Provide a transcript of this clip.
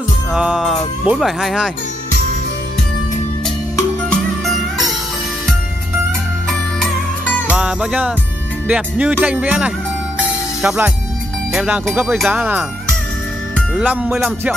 4722. Và bác nhá, đẹp như tranh vẽ này. Cặp này em đang cung cấp với giá là 55 triệu.